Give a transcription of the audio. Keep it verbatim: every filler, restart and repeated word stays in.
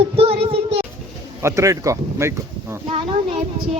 ಸುತ್ತುವರಿಸಿದ್ದೇವೆ. ಹತ್ರ ಇಟ್ಕೋ ಮೈಕು. ಹಾಂ. ನಾನು ನೇಪ್ಚಿ.